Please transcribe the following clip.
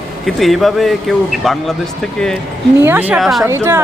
কিন্তু এইভাবে কেউ বাংলাদেশ থেকে নিয়ে আসাটা এটা। জন্য।